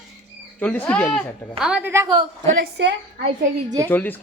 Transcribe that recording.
40 কি 42,000 টাকা। আমাদের দেখো চলে এসছে হাই সাইকেল যে। 40।